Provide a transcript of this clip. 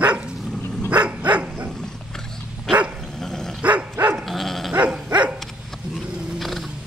(no speech)